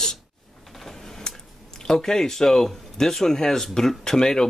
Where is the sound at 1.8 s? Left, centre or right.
Centre.